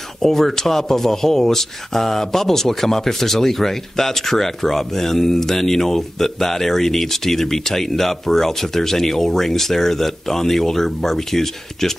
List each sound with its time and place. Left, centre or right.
0.2 s speech: centre